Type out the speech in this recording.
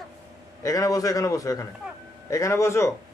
এখানে বসো, এখানে বসো, এখানে এখানে বসো।